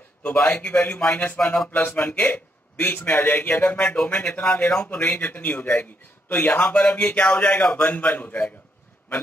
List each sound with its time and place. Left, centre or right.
0.2 s a man's voice: centre
1.7 s a man's voice: left